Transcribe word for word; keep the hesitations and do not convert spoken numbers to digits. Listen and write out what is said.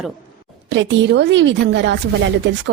ప్రతిరోజు ఈ విధంగా రాశి ఫలాలు తెలుసుకో.